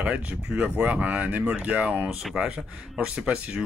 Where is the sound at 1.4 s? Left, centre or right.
Centre.